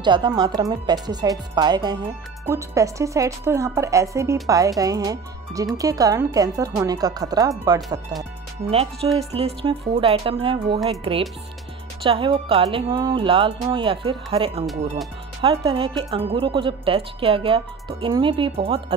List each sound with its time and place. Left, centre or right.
0.0 s a woman's voice: centre